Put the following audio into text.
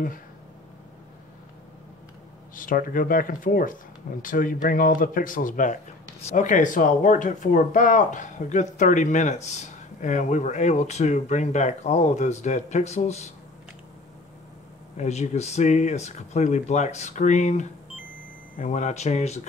Start to go back and forth until you bring all the pixels back. Okay, so I worked it for about a good 30 minutes and we were able to bring back all of those dead pixels. As you can see, it's a completely black screen, and when I change the